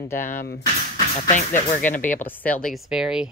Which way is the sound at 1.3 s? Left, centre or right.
Left.